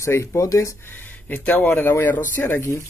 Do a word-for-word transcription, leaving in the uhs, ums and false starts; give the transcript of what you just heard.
Seis potes. Esta agua ahora la voy a rociar aquí.